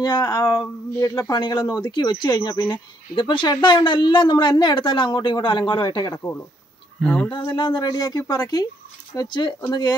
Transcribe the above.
വീട്ടിലെ പണികളൊന്ന് ഒതുക്കി വെച്ച് കഴിഞ്ഞാൽ പിന്നെ ഇതിപ്പോൾ ഷെഡായതുകൊണ്ട് എല്ലാം നമ്മൾ എന്നെ എടുത്താലും അങ്ങോട്ടും ഇങ്ങോട്ടും അലങ്കോലമായിട്ടേ കിടക്കുകയുള്ളൂ. അതുകൊണ്ട് അതെല്ലാം ഒന്ന് റെഡിയാക്കി പറക്കി വെച്ച് ഒന്ന്.